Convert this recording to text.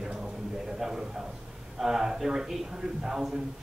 Or open data, that would have helped. There were 800,000